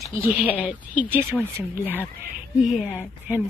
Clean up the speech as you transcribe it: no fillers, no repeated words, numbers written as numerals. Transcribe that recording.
Yes, he just wants some love. Yes, have